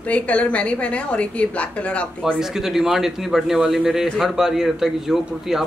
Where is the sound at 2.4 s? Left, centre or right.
Centre.